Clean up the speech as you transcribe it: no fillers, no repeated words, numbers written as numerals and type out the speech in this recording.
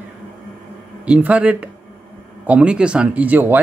Infrared communication is a